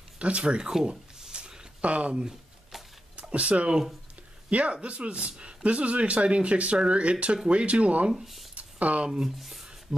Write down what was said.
That's very cool. So yeah, this was an exciting Kickstarter. It took way too long. But